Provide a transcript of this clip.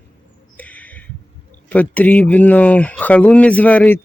Потрібно халумі зварити.